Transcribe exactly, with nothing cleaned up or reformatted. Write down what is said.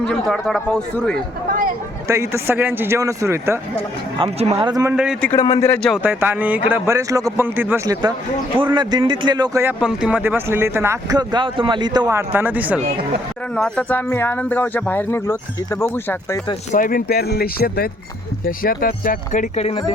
Gym थोडा थोडा पाऊस सुरू आहे. तर इथं सगळ्यांची जेवण सुरू आहे. आमची महाराज मंडळी तिकडे मंदिरात जेवत आहेत आणि इकडं बरेच लोक पंक्तीत बसले. तर पूर्ण दिंडीतले लोक या पंक्तीमध्ये बसलेले आहेत आणि अख्खं गाव तुम्हाला इथं वाढताना दिसल. मित्रांनो, आताच आम्ही आनंदगावच्या बाहेर निघलो. इथं बघू शकता, इथं सोयाबीन पेरलेले शेत आहेत. त्या शेताच्या कडीकडीनं.